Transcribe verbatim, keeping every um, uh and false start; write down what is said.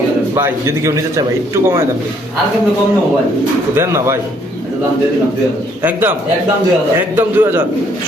ভাই যদি কেউ নিতে চায় ভাই একটু কমায় দেন ভাই। আর কেমন কম নেবো ভাই? তো দেন না ভাই। আচ্ছা দাম দিয়ে দিলাম দুই হাজার। একদম একদম দুই হাজার। একদম দুই হাজার।